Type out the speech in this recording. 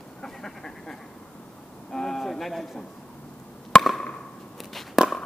9-6. 9-6.